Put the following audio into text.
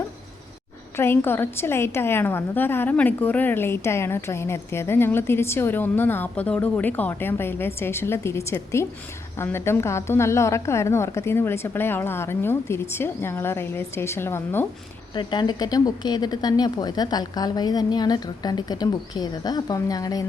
Train കുറച്ച് ലേറ്റായാണ് വന്നത്. ഒരു അരമണിക്കൂർ ലേറ്റായാണ് ട്രെയിൻ എത്തിയത്. ഞങ്ങൾ തിരിച്ച് ഒരു 1:40 കൂടി കോട്ടയം റെയിൽവേ സ്റ്റേഷനിൽ തിരിച്ചെത്തി. എന്നിട്ടും കാത്തു നല്ല ഉറക്കമായിരുന്നു. ഉറക്കത്തിൽ നിന്ന് വിളിച്ചപ്പോഴേ അവൾ അറിഞ്ഞു. തിരിച്ച് ഞങ്ങൾ റെയിൽവേ സ്റ്റേഷനിൽ വന്നു. റിട്ടേൺ ടിക്കറ്റും ബുക്ക് ചെയ്തിട്ട് തന്നെയാണ് പോയത്. തൽക്കാൽ വഴി തന്നെയാണ് റിട്ടേൺ ടിക്കറ്റും ബുക്ക് ചെയ്തത്. അപ്പം ഞങ്ങളുടെ